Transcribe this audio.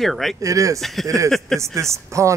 Here, right? It is. It is. This pond.